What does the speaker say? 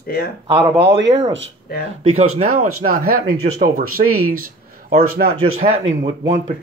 Out of all the eras. Yeah. Because now it's not happening just overseas, or it's not just happening with one